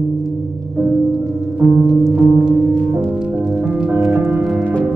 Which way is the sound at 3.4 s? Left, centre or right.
Centre.